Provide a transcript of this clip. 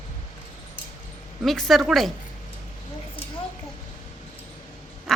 Mixer कुठे?